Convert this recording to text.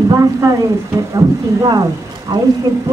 Basta de hostigar a este pueblo.